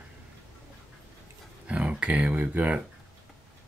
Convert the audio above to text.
Okay, we've got